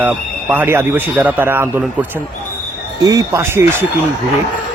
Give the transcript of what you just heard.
পাহাড়ি আদিবাসী যারা, তারা আন্দোলন করছেন। এই পাশে এসে তিনি ঘুরে।